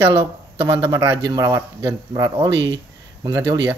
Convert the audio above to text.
Kalau teman-teman rajin merawat oli, mengganti oli ya.